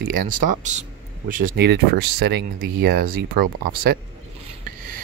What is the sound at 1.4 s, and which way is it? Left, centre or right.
Speech, right.